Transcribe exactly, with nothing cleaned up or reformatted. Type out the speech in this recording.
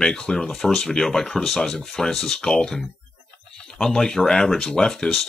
Made clear in the first video by criticizing Francis Galton. Unlike your average leftist,